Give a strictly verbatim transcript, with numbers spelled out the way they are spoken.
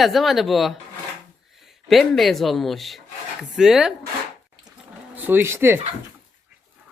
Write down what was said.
Zamanı bu. Bembeyaz olmuş. Kızım. Su içti.